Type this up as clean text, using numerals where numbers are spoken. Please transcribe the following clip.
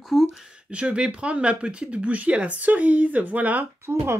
Du coup, je vais prendre ma petite bougie à la cerise, voilà, pour